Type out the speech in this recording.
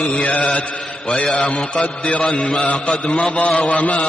ويا مقدرا ما قد مضى وما.